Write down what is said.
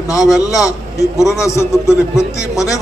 ನಾವೆಲ್ಲ ಈ ಕೊರೋನಾ ಸಂದರ್ಭದಲ್ಲಿ ಪ್ರತಿ ಮನೆಗೂ.